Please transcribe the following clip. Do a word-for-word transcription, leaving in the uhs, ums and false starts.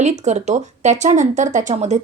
करतो, त्याच्यानंतर त्याच्यामध्ये.